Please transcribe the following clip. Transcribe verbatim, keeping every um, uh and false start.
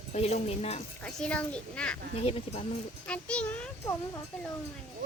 ไปลงเล่นน้ ขอชิลงดินน้ ำอย่าเฮ็ดมันสิบาดมือลูก อันจริงผมขอไปลงมานี่